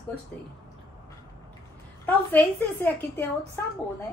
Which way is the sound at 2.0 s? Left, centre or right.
Centre.